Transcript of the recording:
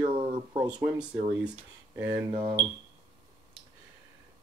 Pro Swim Series, and.